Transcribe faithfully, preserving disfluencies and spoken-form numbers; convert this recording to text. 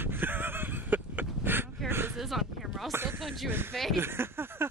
I don't care if this is on camera, I'll still punch you in the face.